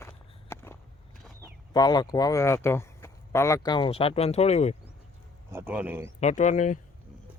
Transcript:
પાલક વાવે. આ તો પાલક કામ સાટવાની થોડી હોય. હટવાની હોય. હટવાની.